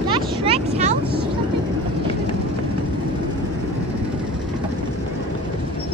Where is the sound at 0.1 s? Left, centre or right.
Centre.